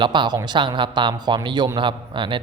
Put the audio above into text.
ลปะของช่างนะครับ ตามความนิยมนะครับใน